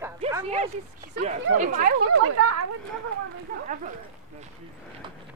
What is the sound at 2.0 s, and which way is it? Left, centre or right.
Speech, right.